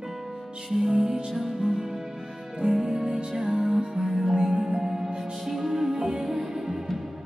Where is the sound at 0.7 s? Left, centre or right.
Centre.